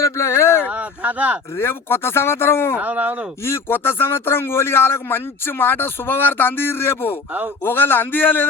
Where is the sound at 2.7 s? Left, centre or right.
Right.